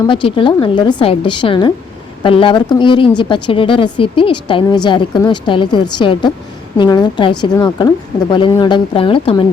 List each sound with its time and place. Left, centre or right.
0.0 s a woman's voice: centre